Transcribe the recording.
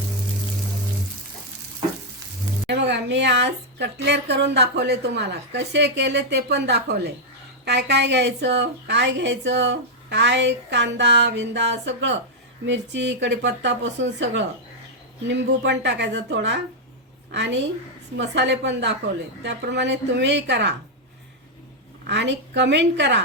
हे बघा, मी आज कटलेट करून दाखवले तुम्हाला, कसे केले ते पण दाखवले. काय काय घ्यायचं, काय घ्यायचं, काय कांदा बिंदा सगळं, मिरची, कढीपत्तापासून सगळं, निंबू पण टाकायचा थोडा आणि मसाले पण दाखवले. त्याप्रमाणे तुम्हीही करा आणि कमेंट करा.